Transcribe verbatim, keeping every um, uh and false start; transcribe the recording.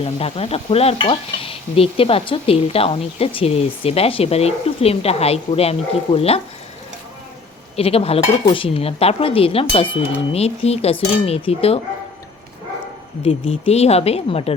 ঢাকনাটা খোলার পর দেখতে পাচ্ছ তেলটা অনেকটা ছেড়ে এসছে। ব্যাস, এবারে একটু ফ্লেমটা হাই করে আমি কি করলাম, এটাকে ভালো করে কষিয়ে নিলাম। তারপরে দিয়ে দিলাম কাসুরি মেথি। কাসুরি মেথি তো দিতেই হবে মটর।